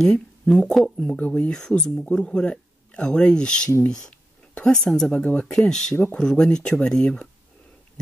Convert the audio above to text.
Ni uko umugabo yifuza umugore ahora yishimiye. Twasanze abagabo akenshi bakururwa n'icyo bareba.